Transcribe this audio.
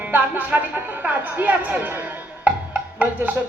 দামি শাড়িতে তো কাজ কি আছে? বলছে।